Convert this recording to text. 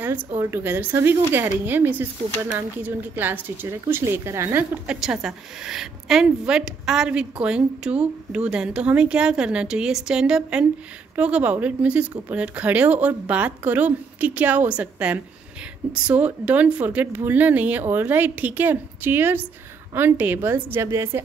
Else all together. सभी को कह रही हैं मिसेस कूपर नाम की जो उनकी क्लास टीचर है, कुछ लेकर आना, कुछ अच्छा सा। And what are we going to do then? तो हमें क्या करना चाहिए? Stand up and talk about it, Mrs Cooper. खड़े हो और बात करो कि क्या हो सकता है। So don't forget, भूलना नहीं है। ऑल राइट, ठीक है। Chairs on tables, जब जैसे।